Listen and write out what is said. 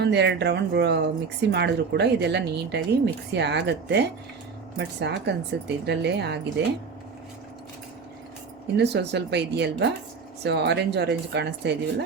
ಒಂದೆರಡು round mixie ಮಾಡಿದ್ರು ಕೂಡ ಇದೆಲ್ಲ ನೀಟಾಗಿ ಮಿಕ್ಸಿ ಆಗುತ್ತೆ. ಬಟ್ ಸಾಕು ಅನಿಸುತ್ತೆ, ಇದರಲ್ಲೇ ಆಗಿದೆ. ಇನ್ನೂ ಸ್ವಲ್ಪ ಸ್ವಲ್ಪ ಇದೆಯಲ್ವಾ? So orange orange ಕಾಣಿಸ್ತಾ ಇದೀವಲ್ಲ.